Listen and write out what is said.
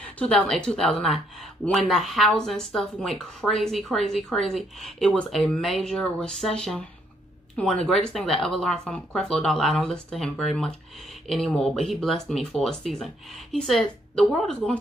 2008, 2009, when the housing stuff went crazy, crazy, crazy. It was a major recession. One of the greatest things I ever learned from Creflo Dollar, I don't listen to him very much anymore, but he blessed me for a season. He says, the world is going